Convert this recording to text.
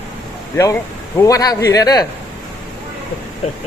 เดี๋ยวถูมาทางพี่เนี่ยเด้อ